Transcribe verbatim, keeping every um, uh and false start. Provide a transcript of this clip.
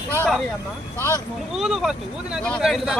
నువ్వు ఊదు ఫస్ట్, ఊదినాక.